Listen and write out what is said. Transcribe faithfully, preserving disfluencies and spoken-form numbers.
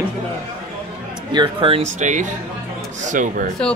Your current state? Sober. Sober.